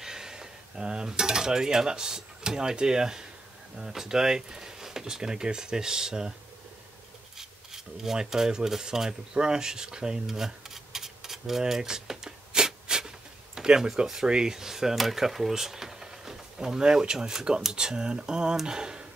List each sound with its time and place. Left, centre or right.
0.0 s cutlery: centre
3.7 s speech: centre
7.3 s filing: centre
13.6 s speech: centre